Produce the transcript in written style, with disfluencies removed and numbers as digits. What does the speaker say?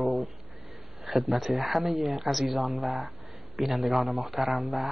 رو خدمت همه عزیزان و بینندگان محترم و.